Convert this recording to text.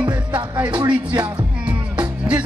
Mestách aj uliciach.